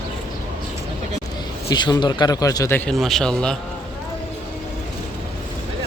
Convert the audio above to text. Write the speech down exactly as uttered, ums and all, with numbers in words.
কি সুন্দর কারুকার্য দেখেন মাশাআল্লাহ।